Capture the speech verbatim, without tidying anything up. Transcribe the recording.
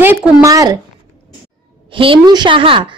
Kumar Hemu Shah.